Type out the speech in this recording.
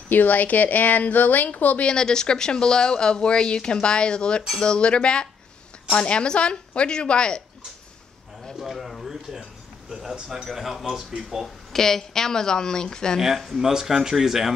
You like it. And the link will be in the description below of where you can buy the litter mat on Amazon. Where did you buy it? I bought it on Rootn, but that's not going to help most people. Okay, Amazon link then. Yeah, most countries,